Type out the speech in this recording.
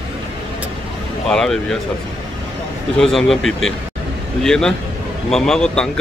पारा बेबी है सर से, तो चलो ज़मज़म पीते हैं। तो ये ना मम्मा को तंग।